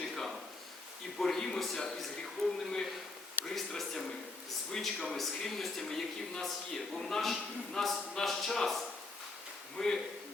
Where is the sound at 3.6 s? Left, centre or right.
Centre.